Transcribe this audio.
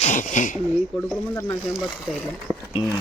నీ కొడుకుల ముందర నాకేం బతుకుతాయి?